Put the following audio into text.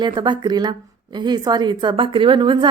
आता भाकरीला ही सॉरी भाकरी बनवून.